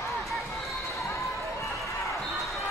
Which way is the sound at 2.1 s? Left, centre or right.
Centre.